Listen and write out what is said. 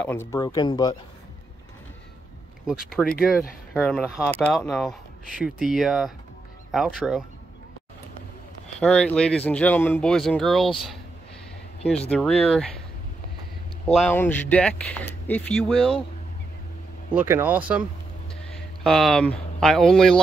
That one's broken, but looks pretty good. All right, I'm gonna hop out and I'll shoot the outro. All right, ladies and gentlemen, boys and girls, here's the rear lounge deck, if you will. Looking awesome. I only